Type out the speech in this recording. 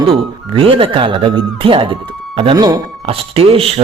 ಒಂದು ವೇದಕಾಲದ ವಿದ್ಯೆ ಆಗಿತ್ತು. ಅದನ್ನು ಅಷ್ಟೇ.